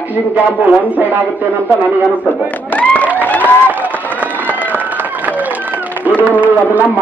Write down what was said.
Camp ಒಂದ್ side ಆಗುತ್ತೇನಂತ ನನಗೆ ಅನಿಸ್ತದೆ. ಇದು ನೀವು ಅದನ್ನ.